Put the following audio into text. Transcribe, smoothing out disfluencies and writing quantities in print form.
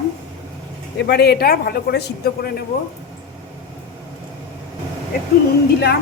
এবারে এটা ভালো করে সিদ্ধ করে নেব। একটু নুন দিলাম।